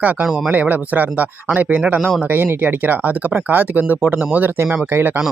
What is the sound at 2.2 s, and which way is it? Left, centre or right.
Speech, right.